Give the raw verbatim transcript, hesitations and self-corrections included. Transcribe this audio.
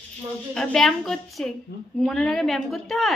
আর ব্যায়াম করছে, ঘুমানোর আগে ব্যায়াম করতে হয়।